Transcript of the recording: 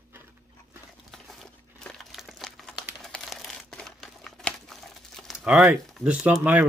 All right, this is something I